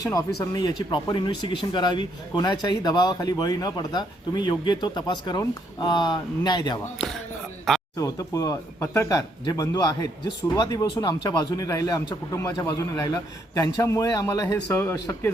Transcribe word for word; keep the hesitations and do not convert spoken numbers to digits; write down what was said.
ऑफिसरनी याची proper investigation करावी. कोणाच्याही दबावाखाली बळी न पडता तुम्ही योग्य तो तपास करून अ, न्याय द्यावा. असं होतं. प- पत्रकार जे बंधू आहेत, जे सुरुवातीपासून आमच्या बाजूने राहिले, आमच्या कुटुंबाच्या बाजूने राहिलं, त्यांच्यामुळे आम्हाला हे स शक्य.